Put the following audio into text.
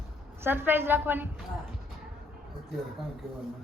Surprise રાખવાની. અત્યારે કાં કહેવાનું?